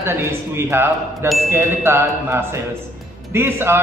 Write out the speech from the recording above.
The list, we have the skeletal muscles. These are